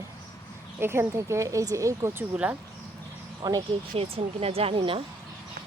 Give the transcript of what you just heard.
এখান থেকে এই যে এই কচুগুলা অনেকেই খেয়েছেন কিনা জানি না।